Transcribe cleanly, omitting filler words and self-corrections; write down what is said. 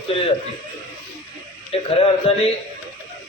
केली जाते. हे खऱ्या अर्थाने.